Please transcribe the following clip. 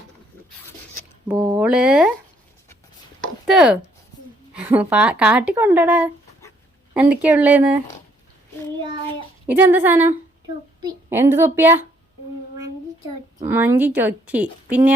Ball കാട്ടിക്കൊണ്ടടാ. എന്തൊക്കെയാ ഉള്ളേന്ന്? ഇതെന്താ സാധനം? എന്ത് തൊപ്പിയാ? മഞ്ചി ചൊച്ചി. പിന്നെ.